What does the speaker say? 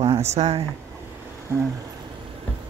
Sai.